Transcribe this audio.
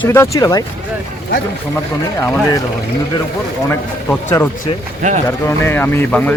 অসুবিধা হচ্ছিল ভাই? একদম সনাতনী, আমাদের হিন্দুদের উপর অনেক টর্চার হচ্ছে, যার কারণে আমি বাংলাদেশ।